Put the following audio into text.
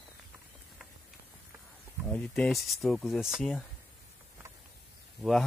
Onde tem esses tocos assim, ó. Vou